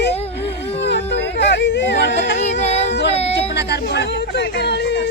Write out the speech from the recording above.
بول پت، بول، چپ نہ کر، بول۔